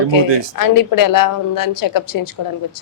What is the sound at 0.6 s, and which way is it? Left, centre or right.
A woman's voice, left.